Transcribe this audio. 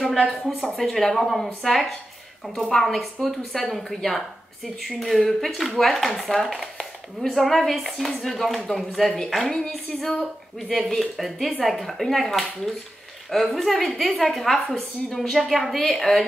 Comme la trousse, en fait, je vais l'avoir dans mon sac quand on part en expo, tout ça. Donc c'est une petite boîte comme ça. Vous en avez 6 dedans. Donc vous avez un mini ciseau, vous avez une agrafeuse, vous avez des agrafes aussi. Donc j'ai regardé.